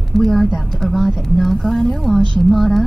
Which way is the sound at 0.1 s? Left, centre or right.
Centre.